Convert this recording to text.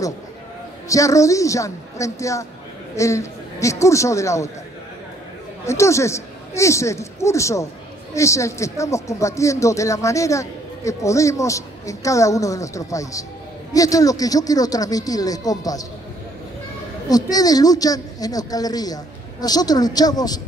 Europa. Se arrodillan frente a el discurso de la OTAN. Entonces, ese discurso es el que estamos combatiendo de la manera que podemos en cada uno de nuestros países. Y esto es lo que yo quiero transmitirles, compas. Ustedes luchan en Euskal Herria, nosotros luchamos.